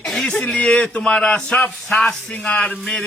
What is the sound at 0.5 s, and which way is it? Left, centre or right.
A man's voice, centre.